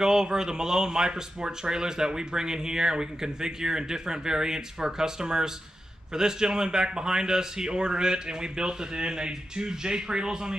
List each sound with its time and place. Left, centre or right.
0.0 s a man's voice: centre